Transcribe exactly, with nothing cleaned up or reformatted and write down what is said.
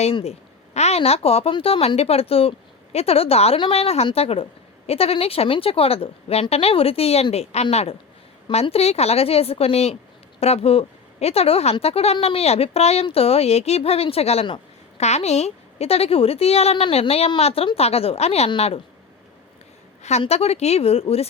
అయింది. ఆయన కోపంతో మండిపడుతూ, ఇతడు దారుణమైన హంతకుడు, ఇతడిని క్షమించకూడదు, వెంటనే ఉరితీయండి అన్నాడు. మంత్రి కలగజేసుకుని, ప్రభు, ఇతడు హంతకుడన్న మీ అభిప్రాయంతో ఏకీభవించగలను, కానీ ఇతడికి ఉరి తీయాలన్న నిర్ణయం మాత్రం తగదు అని అన్నాడు. హంతకుడికి ఉరి.